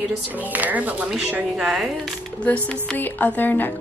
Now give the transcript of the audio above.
Cutest in here, but let me show you guys. This is the other neck.